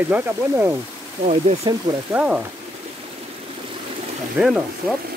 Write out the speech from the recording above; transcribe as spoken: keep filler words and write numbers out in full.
Não acabou não. Ó, e descendo por cá, ó. Tá vendo, ó? Só.